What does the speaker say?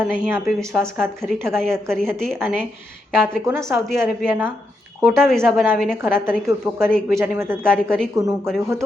નહીં આપી વિશ્વાસઘાત કરી ઠગાઈ કરી હતી અને યાત્રિકોના સાઉદી અરેબિયાના ખોટા વિઝા બનાવીને ખરા તરીકે ઉપયોગ કરી એકબીજાની મદદગારી કરી ગુનો કર્યો હતો.